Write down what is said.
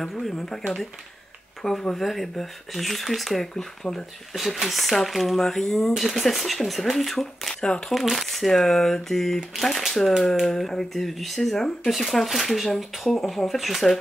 J'avoue, j'ai même pas regardé. Poivre vert et bœuf. J'ai juste pris parce qu'il y avait Kung Fu Panda dessus. J'ai pris ça pour mon mari. J'ai pris celle-ci, je connaissais pas du tout. Ça a l'air trop bon. C'est des pâtes avec du sésame. Je me suis pris un truc que j'aime trop. Enfin, en fait, je savais pas.